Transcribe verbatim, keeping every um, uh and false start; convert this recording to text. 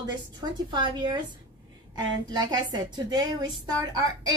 This twenty-five years, and like I said, today we start our